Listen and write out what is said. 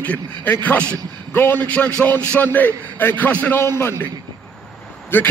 And cussing. Going to church on Sunday and cussing on Monday. You